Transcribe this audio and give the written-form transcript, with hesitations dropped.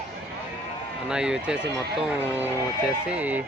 అన్న ఇవి వచ్చేసి మొత్తం వచ్చేసి.